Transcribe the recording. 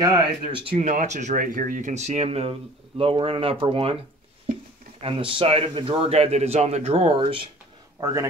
Guide, there's two notches right here. You can see them, the lower and an upper one. And the side of the drawer guide that is on the drawers are going to